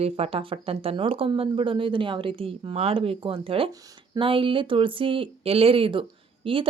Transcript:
ಫಟಾಫಟ್ ಅಂತ ನೋಡ್ಕೊಂಬಂದ್ಬಿಡೋನು ಇದನ್ನು ಯಾವ ರೀತಿ ಮಾಡಬೇಕು ಅಂಥೇಳಿ. ನಾ ಇಲ್ಲಿ ತುಳಸಿ ಎಲೆ ರೀ ಇದು ಈ.